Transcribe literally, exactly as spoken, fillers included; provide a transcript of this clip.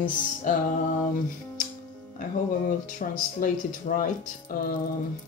Um, I hope I will translate it right. Um,